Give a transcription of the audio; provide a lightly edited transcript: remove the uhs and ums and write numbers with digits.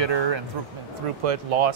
Jitter and throughput loss.